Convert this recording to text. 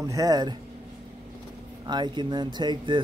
Head, I can then take this.